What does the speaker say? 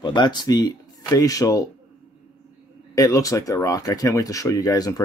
But that's the facial. It looks like The Rock. I can't wait to show you guys in person.